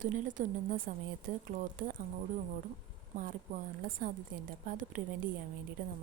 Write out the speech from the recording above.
തുന്നൽ തുന്നുന്ന സമയത്ത് ക്ലോത്ത് അങ്ങോട്ടും ഇങ്ങോട്ടും മാറിപ്പോകാനുള്ള സാധ്യതയുണ്ട്. അപ്പോൾ അത് പ്രിവെൻറ്റ് ചെയ്യാൻ വേണ്ടിയിട്ട്.